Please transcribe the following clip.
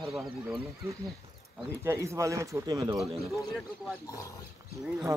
बाहर भी दौड़ना, ठीक है। अभी चाहे इस वाले में छोटे में दौड़ लेना। 2 मिनट रुकवा दीजिए। हाँ।